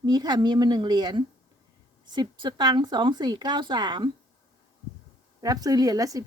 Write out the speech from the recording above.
มีค่ะ มีมาหนึ่งเหรียญ10 สตางค์2493 รับซื้อเหรียญละ10